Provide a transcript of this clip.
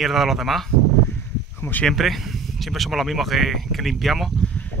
Mierda de los demás, como siempre, siempre somos los mismos que limpiamos.